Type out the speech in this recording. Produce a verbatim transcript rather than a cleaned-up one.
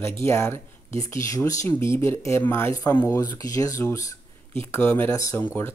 Aguiar diz que Justin Bieber é mais famoso que Jesus e câmeras são cortadas.